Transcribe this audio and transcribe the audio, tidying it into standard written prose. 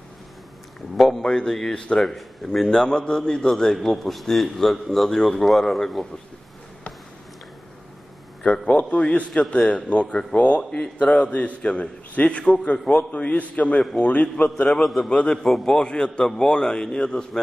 Бомба и да ги изстреби. Еми няма да ни даде глупости, да ни отговаря на глупости. Каквото искате, но какво и трябва да искаме? Всичко, каквото искаме в молитва, трябва да бъде по Божията воля и ние да сме.